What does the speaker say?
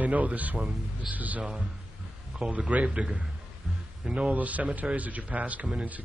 Know this one. This is called The Gravedigger. You know all those cemeteries that you pass coming into